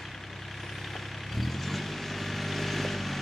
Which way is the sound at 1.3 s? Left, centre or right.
Centre.